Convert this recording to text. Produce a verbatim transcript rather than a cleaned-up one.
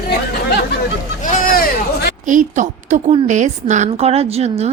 এই তপ্তকুণ্ডে স্নান করার জন্য।